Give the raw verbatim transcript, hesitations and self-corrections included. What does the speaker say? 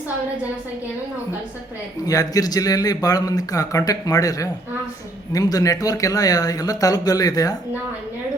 ಸಾವಿರ ಜನಸಂಖ್ಯೆಯನ್ನು ನಾವು ಕಲ್ಸಕ್ ಪ್ರಯತ್ನ. ಯಾದಗಿರಿ ಜಿಲ್ಲೆಯಲ್ಲಿ ಭಾಳ ಮಂದಿ ಕಾಂಟ್ಯಾಕ್ಟ್ ಮಾಡಿರಿ? ಹಾಂ ಸರ್. ನಿಮ್ಮದು ನೆಟ್ವರ್ಕ್ ಎಲ್ಲ ಯಾ- ಎಲ್ಲ ತಾಲೂಕಲ್ಲೂ ಇದೆಯಾ? ನಾವು ಹನ್ನೆರಡು.